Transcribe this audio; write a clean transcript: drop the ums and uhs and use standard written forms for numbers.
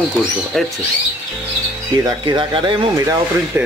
Concurso, este. Y de aquí sacaremos, mira otro intento.